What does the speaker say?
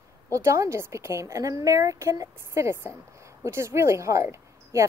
Well, Don just became an American citizen, which is really hard. You have